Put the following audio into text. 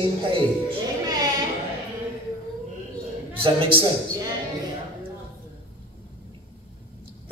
Page. Amen. Does that make sense? Yes.